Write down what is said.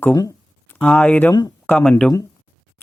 1000 കമൻറ്റും.